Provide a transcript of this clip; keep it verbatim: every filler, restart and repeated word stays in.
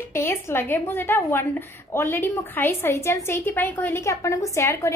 Test ଲାଗେ। ମୁଁ ସେଇଟା ୱାନ୍ ଅଲରେଡ଼ି ମୁଁ ଖାଇସାରିଛି, ଆଉ ସେଇଥିପାଇଁ କହିଲି କି ଆପଣଙ୍କୁ ସେୟାର କରିବା।